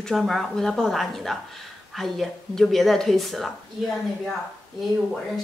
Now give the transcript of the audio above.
专门为了报答你的。阿姨，你就别再推辞了。医院那边也有我认识。